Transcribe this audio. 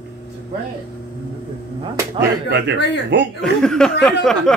Right. Right there. Right here. Boom. Right over.